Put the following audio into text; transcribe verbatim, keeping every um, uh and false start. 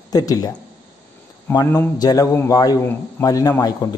തെറ്റില്ല. മണ്ണും ജലവും വായുവും മലിനമായിക്കൊണ്ടിരിക്കുന്നു.